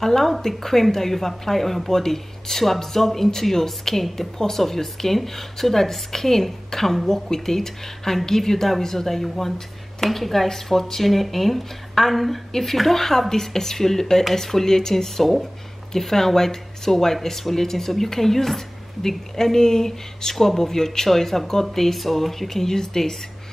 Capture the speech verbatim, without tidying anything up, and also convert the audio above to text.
Allow the cream that you've applied on your body to absorb into your skin, the pores of your skin, so that the skin can work with it and give you that result that you want. Thank you guys for tuning in. And if you don't have this exfoli- exfoliating soap, the Fair and White So White exfoliating soap, you can use the any scrub of your choice. I've got this, or you can use this.